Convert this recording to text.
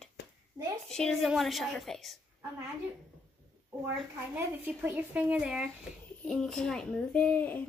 This She doesn't want to show her face. A magic orb, kind of. If you put your finger there, and you can like move it. And